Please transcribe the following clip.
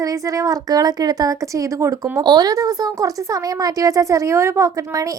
ചെറിയ ചെറിയ വർക്കുകളൊക്കെ എടുത്ത് അതൊക്കെ ചെയ്ത് കൊടുക്കുമ്പോൾ ഓരോ ദിവസവും കുറച്ച് സമയം മാറ്റി വെച്ചാൽ ചെറിയൊരു പോക്കറ്റ് മണി.